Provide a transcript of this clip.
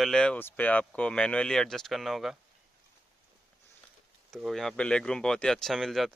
है उस पर आपको मैनुअली एडजस्ट करना होगा। तो यहाँ पे लेग रूम बहुत ही अच्छा मिल जाता।